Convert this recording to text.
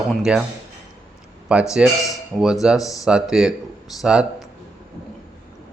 टाकून घ्या. 5x वजा 7 1 7.